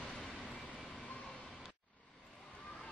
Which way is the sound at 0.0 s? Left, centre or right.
Centre.